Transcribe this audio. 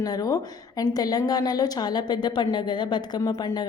And తెలంగాణలో చాలా పెద్ద పండగ కదా బతుకమ్మ పండగ.